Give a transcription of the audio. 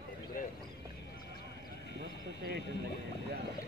मस्त.